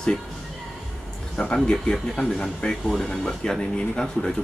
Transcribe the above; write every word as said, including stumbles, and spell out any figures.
Sedangkan gap-gapnya kan dengan Pecco, dengan Bastianini ini kan sudah cukup.